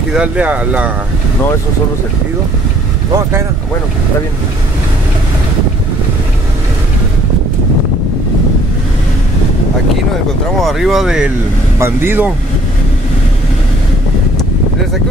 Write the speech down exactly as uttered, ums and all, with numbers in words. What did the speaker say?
Y darle a la... No, eso solo sentido. No, acá era. Bueno, está bien. Aquí nos encontramos arriba del bandido. Le saqué